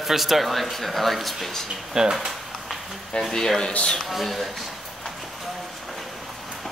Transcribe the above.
First start. I like the space here. Yeah. And the area is really nice.